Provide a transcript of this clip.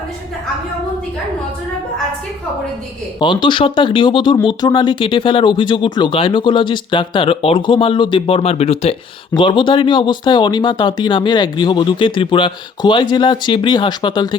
আপনাদের সাথে আমি অবন্তিকার নজর রাখবো আজকের খবরের দিকে। অন্তঃসত্ত্বা গৃহবধূর মূত্রনালী কেটে ফেলার অভিযোগ উঠল গাইনোকোলজিস্ট ডাক্তার অর্ঘ্যমাল্য দেববর্মার বিরুদ্ধে। গর্ভধারিণী অবস্থায় অনিমা তাঁতি নামের এক গৃহবধূকে ত্রিপুরা খোয়াই জেলা চেবরি হাসপাতাল থেকে।